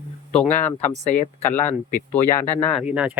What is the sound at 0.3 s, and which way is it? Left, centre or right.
Speech, centre.